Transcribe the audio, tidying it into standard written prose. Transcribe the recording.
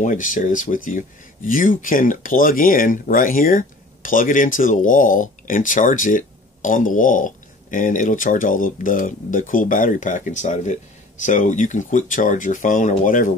Wanted to share this with you. You can plug in right here, plug it into the wall and charge it on the wall, and it'll charge all the cool battery pack inside of it. So you can quick charge your phone or whatever.